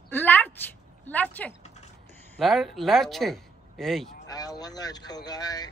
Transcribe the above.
Large, large. Large. Hey. One large Coke, all right.